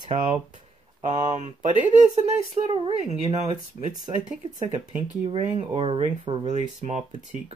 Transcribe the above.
Tell. But it is a nice little ring, you know, it's I think it's like a pinky ring or a ring for a really small petite.